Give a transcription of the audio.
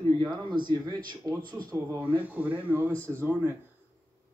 Jaramaz je već odsustvovao neko vreme ove sezone.